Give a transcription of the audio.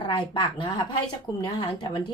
รายปักษ์นะคะไพ่จะคุมเนื้อหาตั้งแต่วันที่